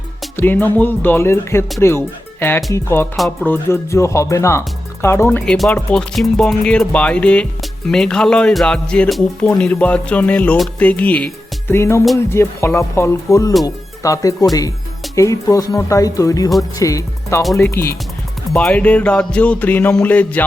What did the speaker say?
তৃণমূল দলের ক্ষেত্রেও একই কথা প্রযোজ্য হবে না? কারণ এবার পশ্চিমবঙ্গের বাইরে মেঘালয় রাজ্যের উপনির্বাচনে লড়তে গিয়ে তৃণমূল যে ফলাফল করল, তাতে করে এই প্রশ্নটাই তৈরি হচ্ছে, তাহলে কি বাইরের রাজ্যেও তৃণমূলের